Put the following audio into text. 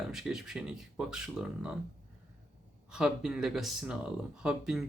Gelmiş geçmiş en iyi kickboxçularından. Habib'in legacy'sini alalım. Habib'in.